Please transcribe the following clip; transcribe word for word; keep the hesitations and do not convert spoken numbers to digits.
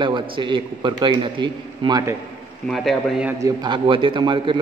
વધશે? એક, ઉપર કંઈ નથી. માટે માટે આપણે અહીંયા જે ભાગ વધે તમારો કેટલો?